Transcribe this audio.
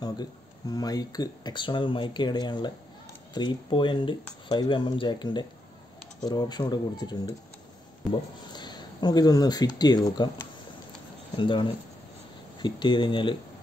നമുക്ക് mic, external mic add ചെയ്യാനുള്ള 3.5 mm ജാക്കിന്റെ ഒരു ഓപ്ഷൻ കൂടെ കൊടുത്തിട്ടുണ്ട്. അപ്പോൾ നമുക്കിതൊന്ന് ഫിറ്റ് ചെയ്ത് നോക്കാം. എന്താണ് ഫിറ്റ് ചെയ്ത് കഴിഞ്ഞാൽ.